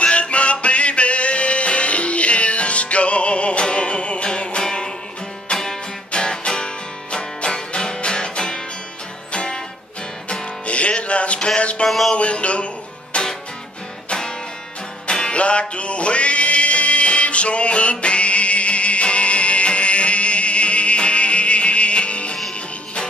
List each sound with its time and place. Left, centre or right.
0.0 s music: left
4.6 s music: left
5.5 s music: left
10.7 s music: left
11.3 s a sound: left
12.2 s a sound: left
13.1 s music: left
15.0 s music: left
15.3 s music: left